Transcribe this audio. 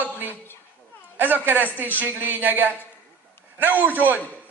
Adni. Ez a kereszténység lényege. Ne úgy, hogy